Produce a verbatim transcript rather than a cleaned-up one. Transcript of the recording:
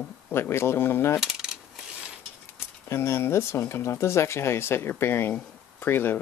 Lightweight aluminum nut. And then this one comes off. This is actually how you set your bearing preload.